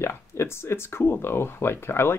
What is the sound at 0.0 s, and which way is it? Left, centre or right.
Speech, left.